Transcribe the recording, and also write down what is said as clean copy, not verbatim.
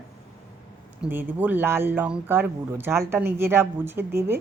দিয়ে দেবো লাল লঙ্কার গুঁড়ো। ঝালটা নিজেরা বুঝে দেবে।